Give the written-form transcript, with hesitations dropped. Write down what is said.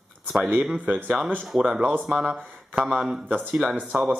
2 Leben, Phyrexianisch oder ein blaues Mana, kann man das Ziel eines Zaubers